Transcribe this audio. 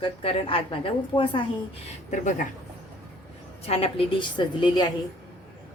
कारण आज माझा उपवास आहे. तर बघा, छान आपली डिश सजलेली आहे.